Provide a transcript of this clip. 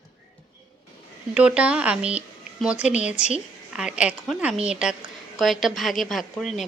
ডোটা আমি মথে নিয়েছি, আর এখন আমি এটা কয়েকটা ভাগে ভাগ করে নেব।